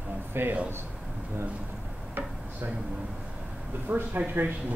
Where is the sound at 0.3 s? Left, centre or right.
Right.